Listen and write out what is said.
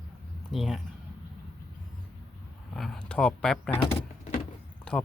นี่ฮะ ท่อแป๊บนะครับ ท่อ